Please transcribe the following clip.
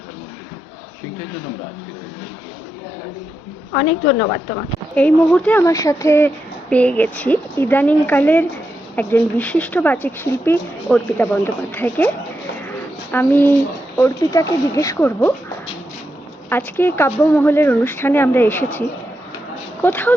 সেইটার জন্য আমরা আজকের দিনে। অনেক ধন্যবাদ তোমাকে। এই মুহূর্তে আমার সাথে পেয়ে গেছি ইদানিংকালের একজন বিশিষ্ট বাচিক শিল্পী অর্পিতা বন্দ্যোপাধ্যায়কে। আমি অর্পিতাকে জিজ্ঞেস করব, আজকে কাব্যমহলের অনুষ্ঠানে আমরা এসেছি, কোথাও